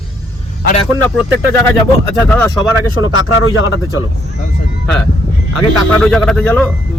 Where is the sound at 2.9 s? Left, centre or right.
Left.